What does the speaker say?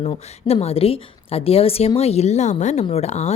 இந்த மாதிரி அத்தியாவசியமாக இல்லாமல் நம்மளோட.